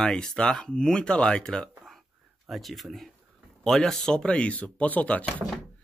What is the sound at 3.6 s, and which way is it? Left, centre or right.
Speech, centre.